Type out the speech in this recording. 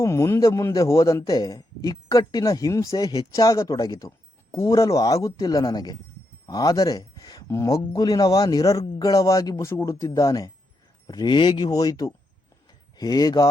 ಮುಂದೆ ಮುಂದೆ ಹೋದಂತೆ ಇಕ್ಕಟ್ಟಿನ ಹಿಂಸೆ ಹೆಚ್ಚಾಗತೊಡಗಿತು. ಕೂರಲು ಆಗುತ್ತಿಲ್ಲ ನನಗೆ. ಆದರೆ ಮಗ್ಗುಲಿನವ ನಿರರ್ಗಳವಾಗಿ ಬುಸುಗುಡುತ್ತಿದ್ದಾನೆ. ರೇಗಿ ಹೋಯಿತು. ಹೇಗಾ.